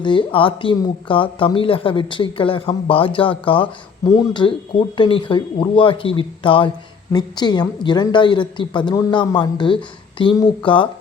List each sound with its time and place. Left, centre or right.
0.0 s a woman's voice: left